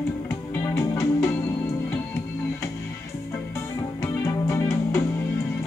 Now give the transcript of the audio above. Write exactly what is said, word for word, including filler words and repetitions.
(no speech)